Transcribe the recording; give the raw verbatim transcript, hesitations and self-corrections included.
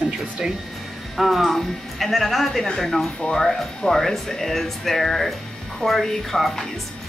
Interesting. Um, and then another thing that they're known for, of course, is their corgi coffees.